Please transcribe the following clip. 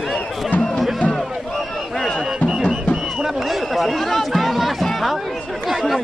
Where is he? Just want to have a word. That's all you need to get in the pal.